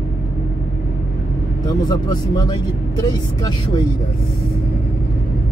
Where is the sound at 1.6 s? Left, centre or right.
Centre.